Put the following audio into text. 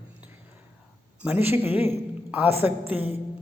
మనిషికి ఆసక్తి.